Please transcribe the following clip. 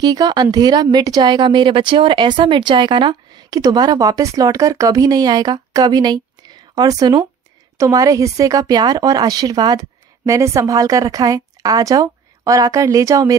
का अंधेरा मिट जाएगा मेरे बच्चे, और ऐसा मिट जाएगा ना कि दोबारा वापस लौटकर कभी नहीं आएगा, कभी नहीं। और सुनो, तुम्हारे हिस्से का प्यार और आशीर्वाद मैंने संभाल कर रखा है, आ जाओ और आकर ले जाओ मेरे।